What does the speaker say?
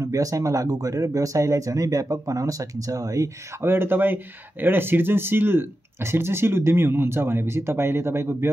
व्यवसायमा लागू गरेर व्यवसायलाई झनै व्यापक बनाउन सकिन्छ है। अब तपाईँ एउटा सृजनशील उद्यमी हुनुहुन्छ भनेपछि तपाईँले तपाईँको।